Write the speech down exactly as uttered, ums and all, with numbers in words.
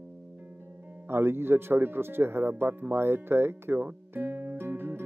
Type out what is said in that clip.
A lidi začali prostě hrabat majetek, jo.